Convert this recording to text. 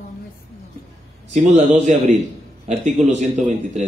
Hicimos la 2 de abril, artículo 123.